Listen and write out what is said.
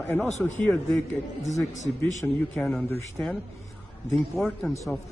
And also here, this exhibition, you can understand the importance of